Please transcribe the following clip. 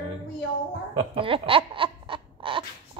We are.